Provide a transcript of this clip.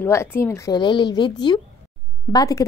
دلوقتي من خلال الفيديو. بعد كده.